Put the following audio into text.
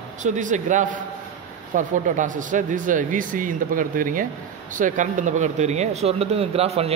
So this a graph for photo transistor. This VC இந்த பக்கம் எடுத்துக்கிறீங்க, ஸோ கரண்ட் இந்த பக்கம் எடுத்துக்கிறீங்க. ஸோ ரெண்டுத்துக்கும் கிராஃப்.